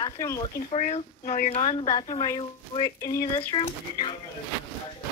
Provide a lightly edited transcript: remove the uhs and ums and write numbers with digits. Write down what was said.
Bathroom looking for you. No, you're not in the bathroom. Are you in this room? No.